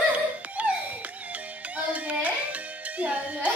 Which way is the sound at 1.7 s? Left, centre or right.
Right.